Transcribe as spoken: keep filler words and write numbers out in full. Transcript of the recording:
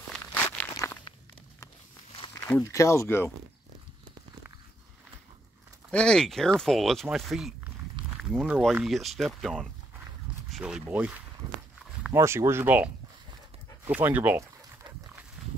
Where'd your cows go? Hey, careful, that's my feet. You wonder why you get stepped on, silly boy. Marcy, where's your ball? Go find your ball.